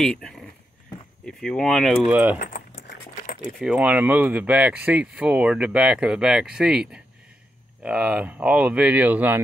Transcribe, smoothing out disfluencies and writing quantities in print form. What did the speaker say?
If you want to move the back seat forward, the back of the back seat, all the videos on